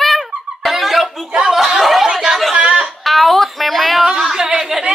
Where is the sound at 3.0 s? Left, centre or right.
Centre.